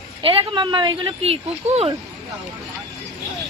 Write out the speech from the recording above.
এরকম মাম্মা, এগুলো কি কুকুর?